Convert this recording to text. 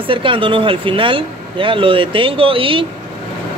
Acercándonos al final, ya lo detengo y